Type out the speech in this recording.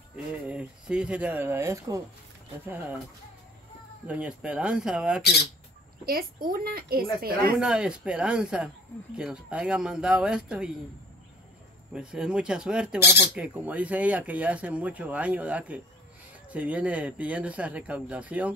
Sí, se le agradezco a esa doña Esperanza, ¿va? Que es una esperanza. Una esperanza que nos haya mandado esto y pues es mucha suerte, ¿va? Porque como dice ella, que ya hace muchos años, ¿verdad? Que se viene pidiendo esa recaudación.